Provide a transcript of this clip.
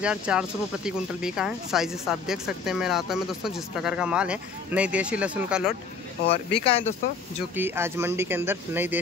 400 रुपये प्रति क्विंटल बिका है। साइजेस आप देख सकते हैं मेरे हाथों में दोस्तों, जिस प्रकार का माल है, नई देशी लहसुन का लोट और बिका है दोस्तों, जो कि आज मंडी के अंदर नई देशी।